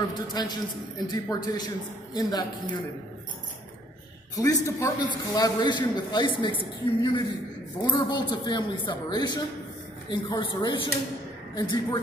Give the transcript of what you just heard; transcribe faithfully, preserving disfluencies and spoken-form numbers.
Of detentions and deportations in that community. Police department's collaboration with ICE makes a community vulnerable to family separation, incarceration, and deportation.